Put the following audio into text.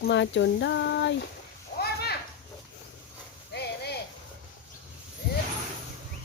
มาจนได้